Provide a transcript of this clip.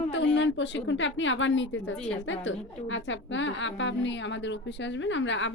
উন্নয়ন প্রশিক্ষণটা আপনি আবার নিতে চাচ্ছেন, তাই তো? আচ্ছা আপা, আপনি আমাদের অফিসে আসবেন, আমরা।